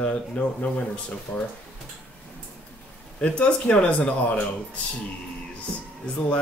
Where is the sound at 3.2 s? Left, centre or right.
Left.